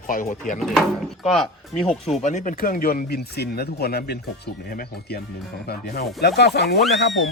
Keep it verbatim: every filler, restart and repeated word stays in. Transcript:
คอยล์หัวเทียนนั่นเองครับก็มี หก สูบ อันนี้เป็นเครื่องยนต์เบนซินนะทุกคนนะเป็น หก สูบนี่ใช่ไหมหัวเทียน หนึ่ง สอง สาม สี่ ห้า หก แล้วก็ฝั่งนู้นนะครับผม